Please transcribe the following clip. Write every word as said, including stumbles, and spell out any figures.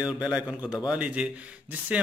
और bell icon को दबा लीजिए, जिससे।